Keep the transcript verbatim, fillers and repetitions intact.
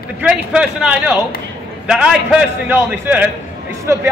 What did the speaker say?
The greatest person I know, that I personally know on this earth, is stood behind.